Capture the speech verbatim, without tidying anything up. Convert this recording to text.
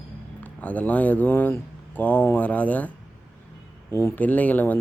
அதெல்லாம் எதுவும் கோபம் வராத. உன் பிள்ளைகளை வந்து.